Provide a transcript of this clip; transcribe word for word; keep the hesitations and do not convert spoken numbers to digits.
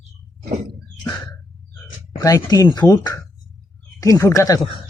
প্রায় তিন ফুট তিন ফুট গাঁথা।